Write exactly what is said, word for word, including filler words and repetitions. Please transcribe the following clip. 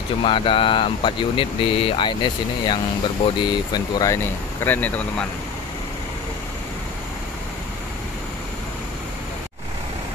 Cuma ada empat unit di A N S ini yang berbodi Ventura ini. Keren nih teman-teman.